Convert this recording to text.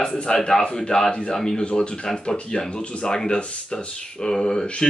Das ist halt dafür da, diese Aminosäure zu transportieren, sozusagen das Schild.